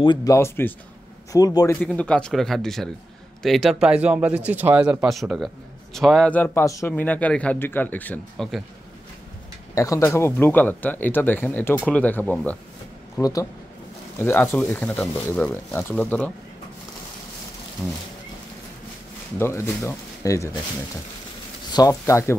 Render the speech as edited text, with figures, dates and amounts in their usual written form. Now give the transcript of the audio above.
With blouse piece, ফুল বডিতে কিন্তু কাজ করে খাড্ডি শাড়ির। তো এটার প্রাইসও আমরা দিচ্ছি 6500 টাকা, 6500 মিনাকারি খাড্ডি কালেকশন। ওকে, এখন দেখাবো ব্লু কালারটা। এটা দেখেন, এটাও খুলে দেখাবো আমরা। খুলো তো, এই যে আঁচল এখানে টান দাও, এভাবে আঁচলের ধরো, দাও এদিক দাও। এই যে দেখেন, এটা সফট কাকে।